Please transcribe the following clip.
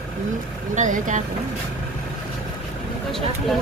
Nqa ntawm cas.